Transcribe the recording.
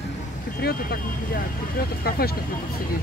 Киприоты так не гуляют. Киприоты в кафешках любят сидеть.